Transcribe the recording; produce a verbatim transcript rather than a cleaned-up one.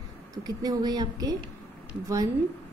तो कितने हो गए आपके? वन।